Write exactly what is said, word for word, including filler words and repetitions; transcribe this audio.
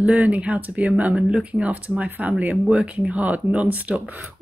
Learning how to be a mum and looking after my family and working hard non-stop.